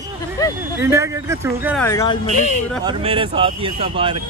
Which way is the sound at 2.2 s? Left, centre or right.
Left.